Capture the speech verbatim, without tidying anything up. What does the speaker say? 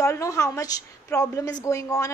All know how much problem is going on.